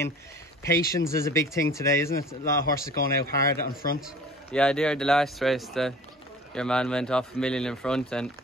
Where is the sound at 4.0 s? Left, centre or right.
Centre.